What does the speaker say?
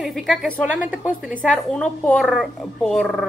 Significa que solamente puedes utilizar uno por